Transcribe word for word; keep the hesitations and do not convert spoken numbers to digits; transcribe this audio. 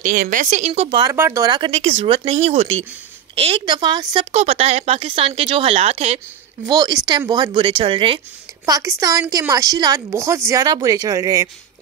हैं। वैसे इनको बार बार दौरा करने की ज़रूरत नहीं होती। एक दफ़ा सबको पता है पाकिस्तान के जो हालात हैं वो इस टाइम बहुत बुरे चल रहे हैं। पाकिस्तान के माशी हालात बहुत ज़्यादा बुरे चल रहे हैं।